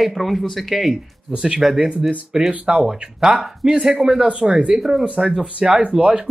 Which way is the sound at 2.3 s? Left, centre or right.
Centre.